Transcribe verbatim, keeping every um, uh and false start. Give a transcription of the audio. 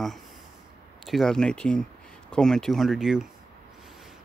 Uh, two thousand eighteen Coleman two hundred U.